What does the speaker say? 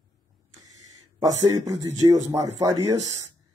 Passei para o DJ Osmar Farias.